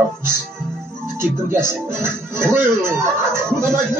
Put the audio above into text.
To keep them guessing. Thrill to the magnificent.